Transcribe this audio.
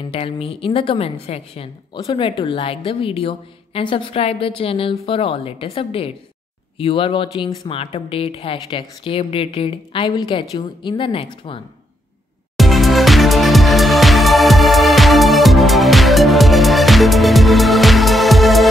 Tell me in the comment section. Also try to like the video and subscribe the channel for all latest updates. You are watching Smart Update, hashtag stay updated. I will catch you in the next one.